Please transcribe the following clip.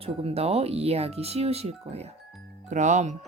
조금 더 이해하기 쉬우실 거예요. 그럼